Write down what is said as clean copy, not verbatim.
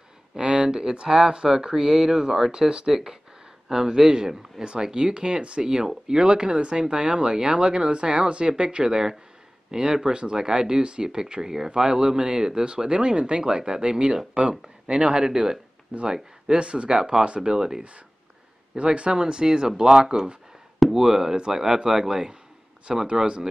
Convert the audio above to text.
And it's half a creative, artistic vision. It's like you can't see, you're looking at the same thing I'm looking. Yeah, I'm looking at the same. I don't see a picture there. And the other person's like, I do see a picture here. If I illuminate it this way, they don't even think like that. They meet it, boom. They know how to do it. It's like, this has got possibilities. It's like someone sees a block of wood. It's like, that's ugly. Someone throws it in the